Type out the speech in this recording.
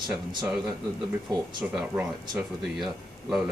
7, so the reports are about right. So for the low